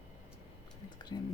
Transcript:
Відкриємо.